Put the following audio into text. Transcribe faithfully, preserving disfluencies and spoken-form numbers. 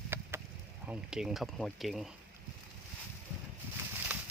ห้องเก่งครับหัวเก่ง